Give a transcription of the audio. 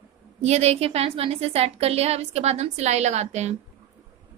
ये देखिए फ्रेंड्स, मैंने इसे सेट कर लिया है। अब इसके बाद हम सिलाई लगाते हैं।